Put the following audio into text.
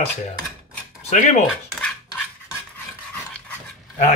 Sea. ¡Seguimos!